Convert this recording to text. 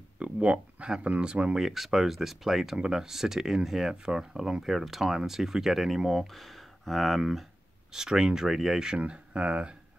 What happens when we expose this plate. I'm going to sit it in here for a long period of time and see if we get any more strange radiation.